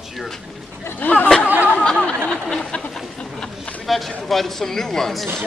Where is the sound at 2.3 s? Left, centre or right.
Centre.